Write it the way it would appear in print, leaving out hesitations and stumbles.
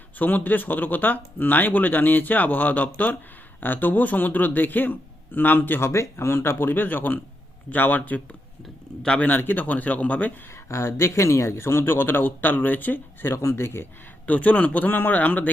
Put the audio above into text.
সমুদ্রে সতর্কতা নাই বলে জানিয়েছে আবহাওয়া দপ্তর। তবুও সমুদ্র দেখে নামতে হবে, এমনটা পরিবেশ যখন যাবেন আর কি, তখন সেরকমভাবে দেখে নিয়ে আর কি সমুদ্র কতটা উত্তাল রয়েছে সেরকম দেখে। তো চলুন প্রথমে আমরা।